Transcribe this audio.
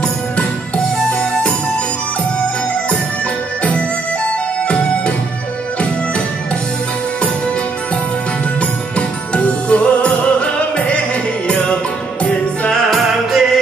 如果没有天上的。